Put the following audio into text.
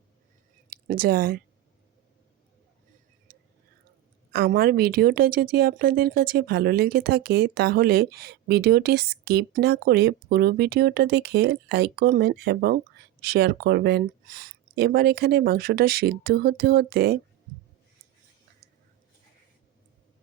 যায়। আমার ভিডিওটা যদি আপনাদের কাছে ভালো লেগে থাকে তাহলে ভিডিওটি স্কিপ না করে পুরো ভিডিওটা দেখে লাইক, কমেন্ট এবং শেয়ার করবেন। এবার এখানে মাংসটা সিদ্ধ হতে হতে।